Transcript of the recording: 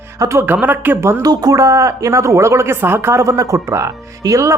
ಅಥವಾ ಗಮನಕ್ಕೆ ಬಂದೂ ಕೂಡ ಏನಾದರೂ ಒಳಗೊಳಗೆ ಸಹಕಾರವನ್ನ ಕೊಟ್ರ? ಈ ಎಲ್ಲ